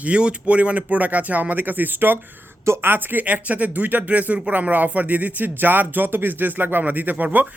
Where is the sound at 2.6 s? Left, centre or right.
Right.